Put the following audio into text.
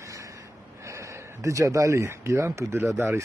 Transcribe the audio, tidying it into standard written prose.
Didžiąją dalį gyventojų didelę dalį.